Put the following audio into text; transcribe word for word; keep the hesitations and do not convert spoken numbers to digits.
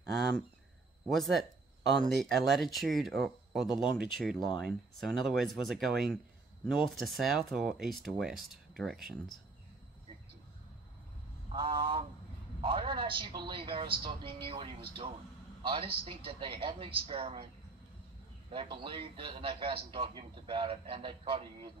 Um, was that on the latitude or, or the longitude line? So in other words, was it going north to south or east to west directions? Um, I don't actually believe Aristotle knew what he was doing. I just think that they had an experiment, they believed it, and they found some documents about it, and they tried to use